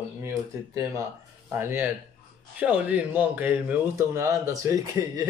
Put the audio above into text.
Conmigo este tema, Anier. Shaolin Monkey, me gusta una banda, soy que.